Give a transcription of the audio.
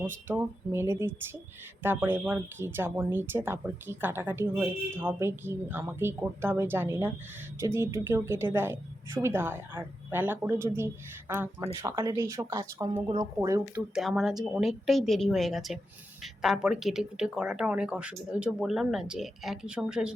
সমস্ত মেলে দিচ্ছি। তারপরে এবার কি যাব নিচে, তারপর কি কাটাকাটি হয়ে হবে কি আমাকেই করতে হবে জানি না। যদি একটু কেউ কেটে দেয় সুবিধা হয়। আর বেলা করে যদি মানে সকালের এইসব কাজকর্মগুলো করে উঠতে উঠতে আমার আজ অনেকটাই দেরি হয়ে গেছে। তারপরে কেটে কুটে করাটা অনেক অসুবিধা। ওই যে বললাম না যে একই সংসারে।